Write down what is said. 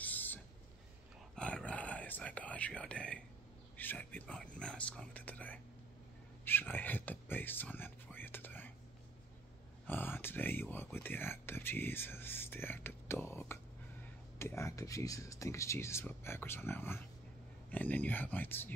I rise like Audrey O'Day. Should I be Martin masculine with it today? Should I hit the bass on that for you today? Today you walk with the act of Jesus, the act of dog, the act of Jesus. I think it's Jesus, but backwards on that one. And then you have my.